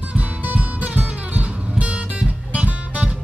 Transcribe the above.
(no speech)